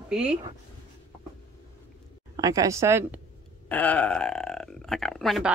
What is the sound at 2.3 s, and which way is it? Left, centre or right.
Speech, centre.